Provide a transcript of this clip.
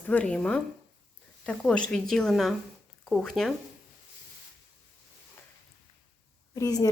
Дверима. Також відділена кухня. Різні.